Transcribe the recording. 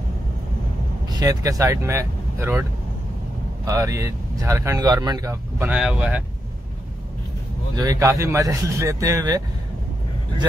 खेत के साइड में रोड, और ये झारखंड गवर्नमेंट का बनाया हुआ है, जो ये काफी मजे लेते हुए।